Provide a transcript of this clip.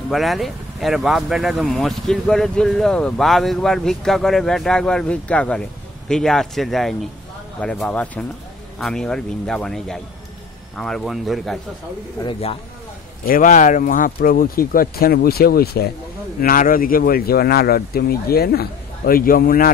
বলে আরে এর বাপ বেটা তো মুশকিল করে তুললো, বাপ একবার ভিক্ষা করে, বেটা একবার ভিক্ষা করে, ফিরে আসতে দেয়নি। বলে বাবা শোনো, আমি এবার বৃন্দাবনে যাই আমার বন্ধুর কাছে। বলে যা। এবার মহাপ্রভু কি করছেন, বসে বসে নারদকে বলছে, ও নারদ তুমি গিয়ে না ওই যমুনার